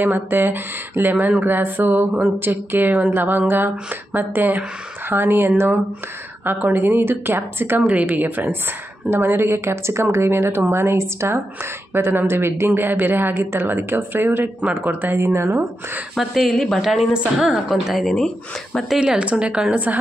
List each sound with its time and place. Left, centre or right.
0.0 s a woman's voice: right
6.4 s a woman's voice: right
7.8 s a woman's voice: right
16.2 s speech: centre
16.5 s speech: centre
16.8 s speech: centre
18.1 s speech: centre
18.9 s a woman's voice: centre